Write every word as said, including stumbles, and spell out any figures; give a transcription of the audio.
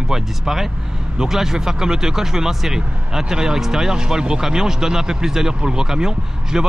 Voie, elle disparaît. Donc là, je vais faire comme l'auto-école, je vais m'insérer. Intérieur, extérieur, je vois le gros camion, je donne un peu plus d'allure pour le gros camion. Je le vois.